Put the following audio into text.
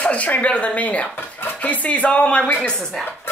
How to train better than me now. He sees all my weaknesses now.